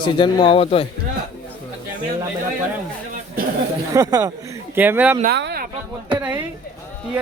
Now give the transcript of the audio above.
સિઝનમાં આવો તોય કેમેરામાં ના આવે, આપણે પોતે નહીં.